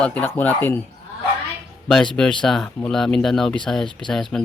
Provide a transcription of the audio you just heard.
Ang tinakbo natin. Vice versa, mula Mindanao, Visayas, Visayas, Mindanao.